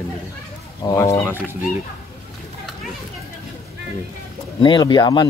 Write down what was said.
Semua instalasi sendiri. Ini lebih aman.